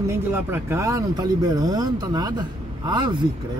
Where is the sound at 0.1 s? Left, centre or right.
Centre.